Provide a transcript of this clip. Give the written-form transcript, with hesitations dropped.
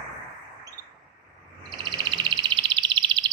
(no speech)